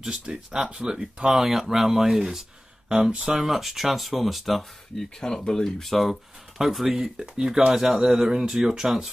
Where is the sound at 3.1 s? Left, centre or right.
Right.